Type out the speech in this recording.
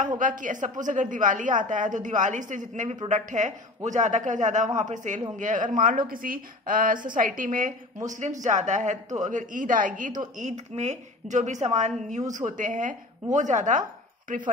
होगा कि सपोज अगर दिवाली आता है तो दिवाली से जितने भी प्रोडक्ट है वो ज़्यादा का ज़्यादा वहाँ पर सेल होंगे। अगर मान लो किसी सोसाइटी में मुस्लिम्स ज़्यादा है तो अगर ईद आएगी तो ईद में जो भी सामान यूज़ होते हैं वो ज़्यादा प्रेफर।